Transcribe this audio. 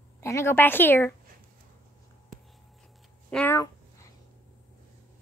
Then I go back here. Now.